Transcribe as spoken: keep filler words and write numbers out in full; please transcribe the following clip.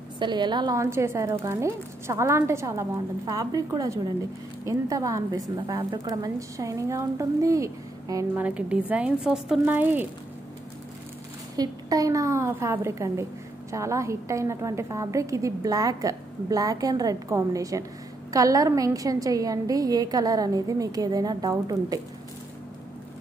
అసలు ఎలా లాంచ్ చేశారో కానీ చాలా అంటే చాలా బాగుంటుంది. ఫ్యాబ్రిక్ కూడా చూడండి ఎంత బాగా అనిపిస్తుంది. ఫ్యాబ్రిక్ కూడా మంచి షైనింగ్గా ఉంటుంది. అండ్ మనకి డిజైన్స్ వస్తున్నాయి. హిట్ అయిన ఫ్యాబ్రిక్ అండి, చాలా హిట్ అయినటువంటి ఫ్యాబ్రిక్ ఇది. Black black and red combination. Colour mention చేయండి ఏ కలర్ అనేది మీకు ఏదైనా డౌట్ ఉంటే.